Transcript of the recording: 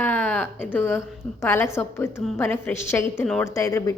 ಇದು ಪಾಲಕ್ ಸೊಪ್ಪು ತುಂಬಾ ಫ್ರೆಶ್ ಆಗಿತ್ತು, ನೋಡ್ತಾ ಇದ್ರೆ.